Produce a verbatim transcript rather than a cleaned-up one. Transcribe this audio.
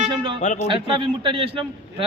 విషయంలో collector office ముట్టడి చేసినాం.